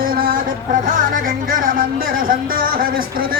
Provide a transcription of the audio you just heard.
ప్రధాన గంగర మందిర సందోహ విస్తృత.